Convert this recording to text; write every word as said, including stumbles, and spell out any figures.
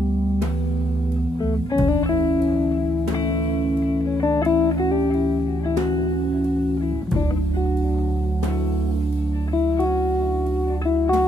(no speech)